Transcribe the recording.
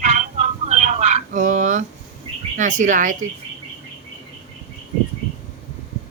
อ๋อ น่าสิหลายติ